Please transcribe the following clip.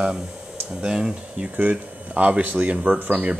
And then you could obviously invert from your